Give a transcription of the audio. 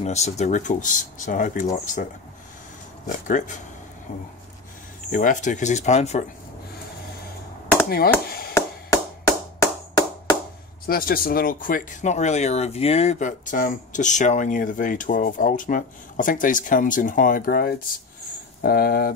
Of the ripples. So I hope he likes that grip. Well, he'll have to, because he's paying for it. Anyway, so that's just a little quick, not really a review, but just showing you the V12 Ultimate. I think these comes in higher grades.